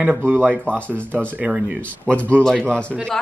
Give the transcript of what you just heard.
Kind of blue light glasses does Aaron use? What's blue light glasses?